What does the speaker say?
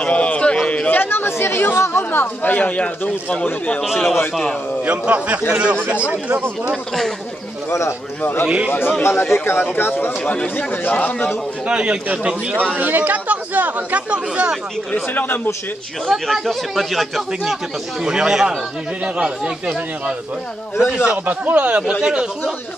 C'est un homme sérieux rarement. Il y a deux ou trois bonnes côtes là. Et on part vers quelle heure? Vers 5 heures? Voilà, on prend la D44. C'est pas le directeur technique. Il est 14h, 14h. Et c'est l'heure d'embaucher. Je suis directeur, c'est pas directeur technique, parce que je connais rien. Général, directeur général. Ça ne sert pas trop la bretelle dessous.